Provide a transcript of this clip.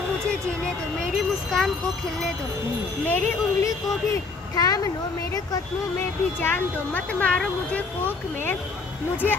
मुझे जीने दो, मेरी मुस्कान को खिलने दो, मेरी उंगली को भी थाम लो, मेरे कदमों में भी जान दो, मत मारो मुझे कोख में, मुझे।